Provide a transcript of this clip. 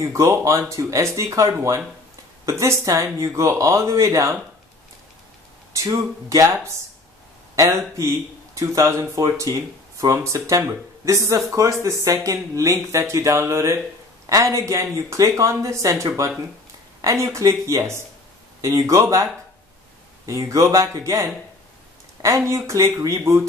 You go on to SD card 1, but this time you go all the way down to GApps LP 2014 from September. This is of course the second link that you downloaded, and again you click on the center button and you click yes. Then you go back, then you go back again, and you click reboot.